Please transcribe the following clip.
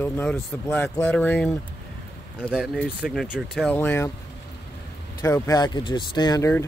You'll notice the black lettering, that new signature tail lamp. Tow package is standard.